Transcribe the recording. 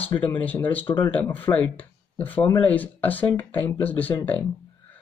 Determination, that is total time of flight. The formula is ascent time plus descent time.